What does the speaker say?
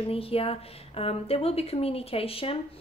Here. There will be communication.